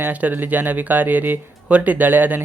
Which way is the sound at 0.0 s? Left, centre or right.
Right.